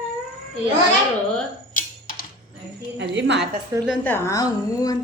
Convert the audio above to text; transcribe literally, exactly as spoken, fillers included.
ಯಾರು? ಅಲ್ಲಿ ಮಾತಾಡ್ಸೋದು ಅಂತ. ಆ ಹ್ಞೂ ಅಂತ.